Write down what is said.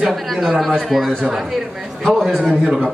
Mielellään naispuolinen sellainen. Haloo Helsingin hieno.